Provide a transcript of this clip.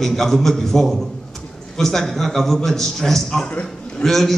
In government before, no? First time become government, stressed out, really.